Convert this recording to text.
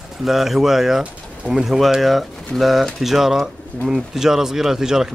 لهواية، ومن هواية لتجارة، ومن تجارة صغيرة لتجارة كبيرة.